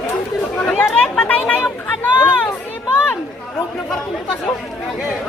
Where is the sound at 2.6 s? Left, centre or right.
Left.